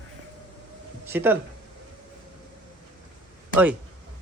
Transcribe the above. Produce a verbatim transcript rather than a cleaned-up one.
शीतल, ऐ.